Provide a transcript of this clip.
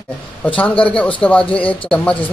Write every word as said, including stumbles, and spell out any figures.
और छान करके उसके बाद जो एक चम्मच इसमें।